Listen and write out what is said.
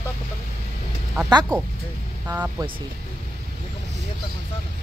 Ataco también. ¿Ataco? Sí. Ah, pues sí. Tiene como 500 manzanas.